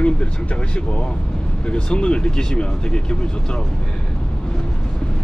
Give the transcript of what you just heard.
형님들이 장착하시고 이렇게 성능을 느끼시면 되게 기분이 좋더라고. 예.